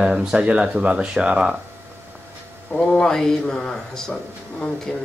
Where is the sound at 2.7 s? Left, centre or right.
Centre.